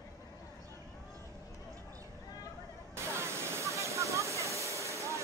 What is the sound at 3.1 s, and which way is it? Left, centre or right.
Vehicle, right.